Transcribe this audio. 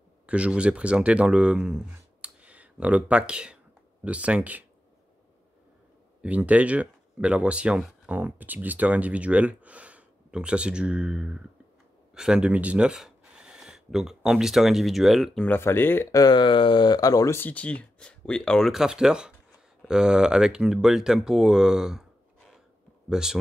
Que je vous ai présenté dans le pack de 5 vintage. Mais la voici en petit blister individuel. Donc ça c'est du fin 2019. Donc en blister individuel, il me la fallait. Alors le City, oui, alors le Crafter, avec une bonne tempo, ben,